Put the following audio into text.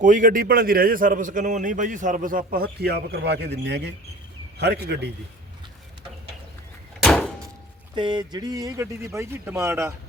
کوئی گڈی بھلاں دی رہ جے سروس کنوں نہیں بائی جی، سروس آپاں ہتھی آپ کروا کے دینے ہیگے ہر اک گڈی دی۔ تے جیہڑی ایہہ گڈی دی بائی جی ڈیمانڈ آ۔